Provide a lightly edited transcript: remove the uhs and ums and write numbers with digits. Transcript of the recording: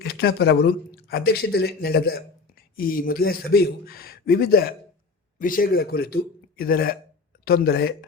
ಕೃಷ್ಣಪ್ಪರವರು ಅಧ್ಯಕ್ಷತೆಯಲ್ಲಿ ನಡೆದ ಈ ಮೊದಲನೇ ಸಭೆಯು ವಿವಿಧ ವಿಷಯಗಳ ಕುರಿತು ಇದರ ತೊಂದರೆ.